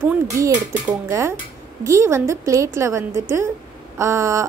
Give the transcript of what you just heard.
Spoon key எடுத்துக்கோங்க. Key வந்து பிளேட்டில் வந்துட்டு.